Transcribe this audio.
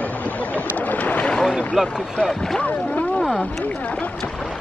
Only black tip shark. Ah.